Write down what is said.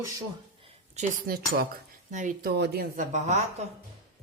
Чесничок. Навіть то один забагато.